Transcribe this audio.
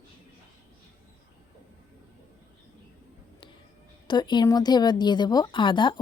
তো এর মধ্যে এবার দিয়ে দেব আদা।